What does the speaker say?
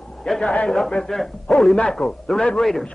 Get your hands up, mister. Holy mackerel, the Red Raiders.